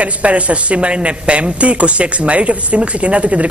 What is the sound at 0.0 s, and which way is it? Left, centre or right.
Speech, right.